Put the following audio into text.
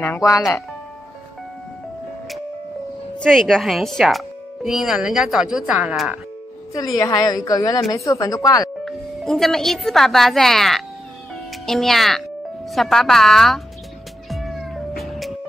南瓜嘞。这个很小，晕了，人家早就长了。这里还有一个，原来没授粉都挂了。你怎么一只粑粑在？艾米啊，小宝宝。